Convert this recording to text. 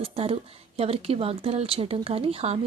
ఎవరికి వాగ్దానాలు చేయడం కానీ హామీ.